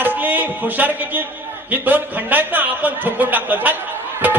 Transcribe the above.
असली हुशारकीची ही दोन खंड आहेत ना, आपण थुंकून टाकतो. चाल.